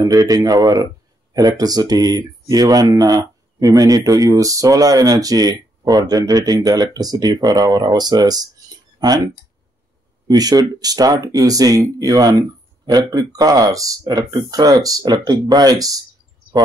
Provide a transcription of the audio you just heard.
Generating our electricity. Even we may need to use solar energy for generating the electricity for our houses, and we should start using even electric cars, electric trucks, electric bikes.